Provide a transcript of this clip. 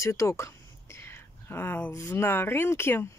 Цветок на рынке.